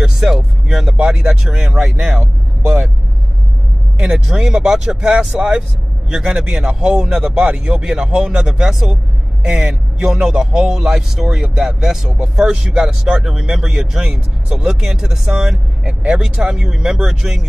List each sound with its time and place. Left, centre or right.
0.0 s a man's voice: centre
4.0 s a man's voice: centre